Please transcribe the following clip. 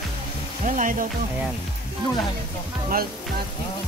Ayan, lahi daw to. Ayan. Anong lahi ito?